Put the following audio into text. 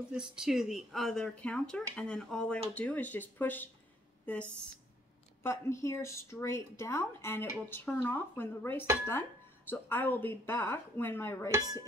Move this to the other counter, and then all I'll do is just push this button here straight down and it will turn off when the rice is done. So I will be back when my rice